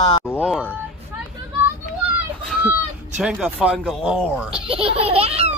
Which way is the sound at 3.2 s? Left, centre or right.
Centre.